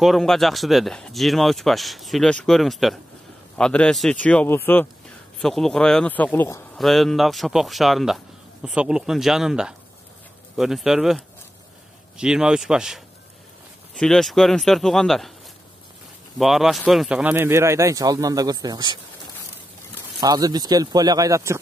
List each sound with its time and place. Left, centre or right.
0.0 s speech: centre
16.3 s speech: centre
20.2 s speech: centre